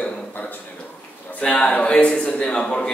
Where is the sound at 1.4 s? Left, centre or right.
Left.